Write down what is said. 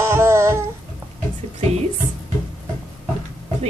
Say please.